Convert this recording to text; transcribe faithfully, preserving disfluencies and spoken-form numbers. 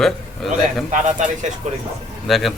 দেখেন। তাড়াতাড়ি শেষ করে দিচ্ছে। দেখেন।